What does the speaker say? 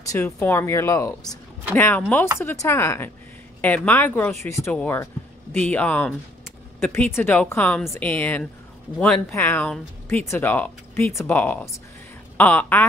To form your loaves. Now, most of the time at my grocery store, the pizza dough comes in 1 pound pizza balls. I